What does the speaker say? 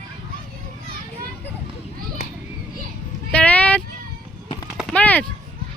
Taret. Maret.